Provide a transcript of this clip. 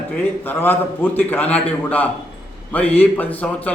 తర్వాత పూర్తి కానాటి కూడా మరి ఈ 10 సంవత్సరాల.